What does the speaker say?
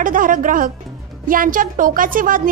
धारक ग्राहक यांच्यात टोकाचे वाद.